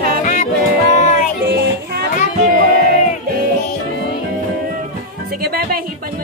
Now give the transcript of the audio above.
Happy birthday! Happy birthday to you. Sige, bebe, hipan mo.